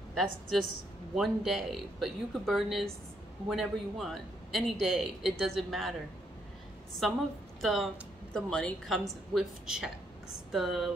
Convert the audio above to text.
That's just one day, but you could burn this whenever you want, any day, it doesn't matter. Some of the money comes with checks. The